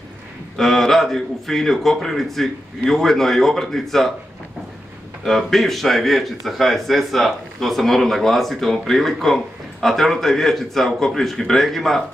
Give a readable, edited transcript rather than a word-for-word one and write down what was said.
Radi u FINA-i u Koprivnici i ujedno je i obrtnica. Bivša je vijećnica HSS-a, to sam morao naglasiti ovom prilikom, a trenutno je vijećnica u Koprivničkim Bregima.